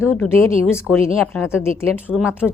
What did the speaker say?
দুধের ইউজ করিনি, আপনারা তো দেখলেন, শুধুমাত্র।